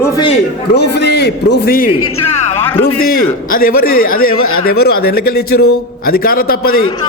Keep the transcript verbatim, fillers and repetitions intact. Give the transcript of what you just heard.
Proof the proof the proof the proof the. అది ఎవరిది? అది ఎవ- అది ఎవరు? అది ఎన్నికలు ఇచ్చారు? అధికారులు తప్పది.